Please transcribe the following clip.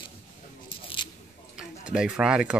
Today Friday.